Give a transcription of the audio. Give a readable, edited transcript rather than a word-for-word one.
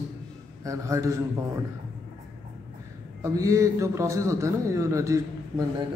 And hydrogen bond. अब ये जो प्रोसेस होता है ना, ये एनर्जी बनने का।